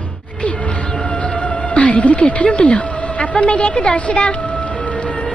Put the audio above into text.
ആരെങ്കിലും കേട്ടിട്ടുണ്ടല്ലോ. അപ്പം മര്യാദക്ക് ദോശടാ.